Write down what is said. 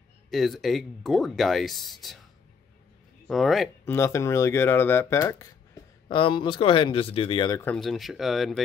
Is a Gourgeist. All right, nothing really good out of that pack. Let's go ahead and just do the other Crimson